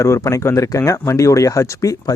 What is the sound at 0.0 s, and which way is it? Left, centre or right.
Speech, left.